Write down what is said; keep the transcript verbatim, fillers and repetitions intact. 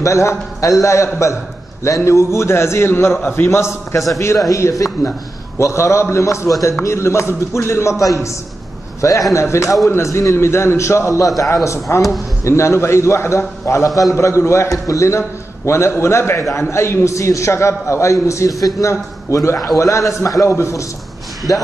يقبلها ألا يقبلها، لأن وجود هذه المرأة في مصر كسفيرة هي فتنة وخراب لمصر وتدمير لمصر بكل المقاييس. فإحنا في الأول نازلين الميدان إن شاء الله تعالى سبحانه إن هنبقى إيد واحدة وعلى قلب رجل واحد كلنا، ونبعد عن أي مثير شغب أو أي مثير فتنة، ولا نسمح له بفرصة. ده.